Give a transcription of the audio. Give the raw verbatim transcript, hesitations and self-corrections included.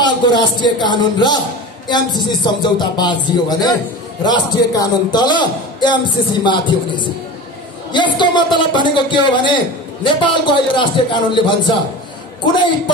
नेपालको राष्ट्रिय कानुन र एमसीसी सम्झौता बाजियो भने राष्ट्रिय कानुन तल, एमसीसी माथि हुनेछ। यसको मतलब भनेको के हो भने नेपालको अहिले राष्ट्रिय कानुनले भन्छ कुनै।